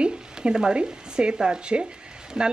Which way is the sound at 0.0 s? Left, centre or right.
Right.